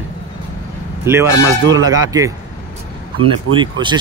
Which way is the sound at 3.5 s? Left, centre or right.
Right.